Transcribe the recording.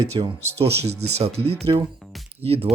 160 літрів і